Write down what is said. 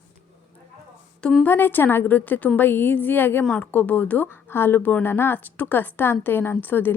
ತುಂಬಾ ಚೆನ್ನಾಗಿರುತ್ತೆ, ತುಂಬ ಈಸಿಯಾಗೇ ಮಾಡ್ಕೋಬೋದು ಆಲೂ ಬೋಂಡನ, ಅಷ್ಟು ಕಷ್ಟ ಅಂತ ಏನು ಅನಿಸೋದಿಲ್ಲ.